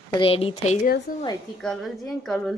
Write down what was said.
Ready થઈ જશું. અહીંથી કલોલ જઈએ ને કલોલ.